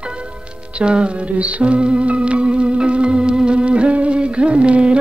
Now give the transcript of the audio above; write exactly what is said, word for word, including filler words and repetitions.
चार सू है घने।